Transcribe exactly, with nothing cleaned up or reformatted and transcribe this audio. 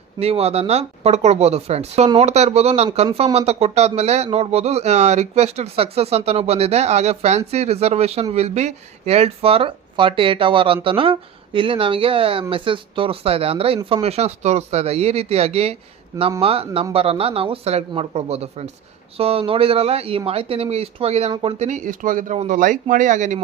ನೀವು ಅದನ್ನು ಪಡ್ಕೊಳ್ಬೋದು friends. So ನೋಡ್ತಾ ಇರ್ಬೋದು, ನಾನು ಕನ್ಫರ್ಮ್ ಅಂತ ಕೊಟ್ಟಾದ್ಮೇಲೆ ನೋಡ್ಬೋದು, ರಿಕ್ವೆಸ್ಟೆಡ್ ಸಕ್ಸಸ್ ಅಂತಲೂ ಬಂದಿದೆ. ಹಾಗೆ "Fancy reservation will be held for forty eight hour" ಅಂತಲೂ ಇಲ್ಲಿ ನಮಗೆ ಮೆಸೇಜ್ ತೋರಿಸ್ತಾ ಇದೆ, ಅಂದರೆ ಇನ್ಫಾರ್ಮೇಷನ್ಸ್ ತೋರಿಸ್ತಾ ಇದೆ. ಈ ರೀತಿಯಾಗಿ ನಮ್ಮ ನಂಬರನ್ನು ನಾವು ಸೆಲೆಕ್ಟ್ ಮಾಡ್ಕೊಳ್ಬೋದು ಫ್ರೆಂಡ್ಸ್. ಸೊ ನೋಡಿದ್ರಲ್ಲ, ಈ ಮಾಹಿತಿ ನಿಮಗೆ ಇಷ್ಟವಾಗಿದೆ ಅನ್ಕೊಳ್ತೀನಿ. ಇಷ್ಟವಾಗಿದ್ದರೆ ಒಂದು ಲೈಕ್ ಮಾಡಿ, ಹಾಗೆ ನಿಮ್ಮ.